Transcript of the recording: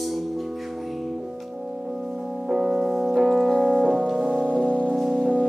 Crane.